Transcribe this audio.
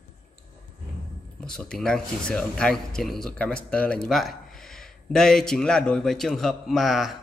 Một số tính năng chỉnh sửa âm thanh trên ứng dụng KineMaster là như vậy. Đây chính là đối với trường hợp mà